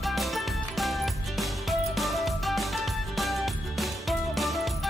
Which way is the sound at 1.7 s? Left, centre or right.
Centre.